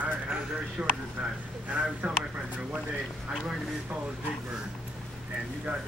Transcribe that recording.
And I was very short at the time. And I would tell my friends, one day I'm going to be as tall as Big Bird. And you guys.